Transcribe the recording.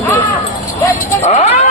ఆ!